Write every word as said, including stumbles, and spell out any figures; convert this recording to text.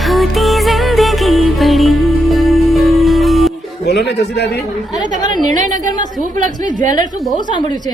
होती जिंदगी बड़ी। બોલો ને જસી દાદી. અરે, તમારા નિર્ણયનગરમાં શુભ લક્ષ્મી જ્વેલર્સ બહુ સાંભળ્યું છે.